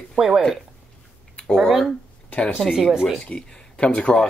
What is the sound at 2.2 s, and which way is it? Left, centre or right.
Speech, left.